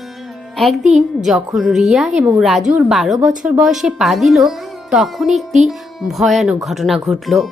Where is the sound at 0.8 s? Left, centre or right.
Centre.